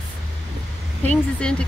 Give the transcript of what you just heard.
Things is into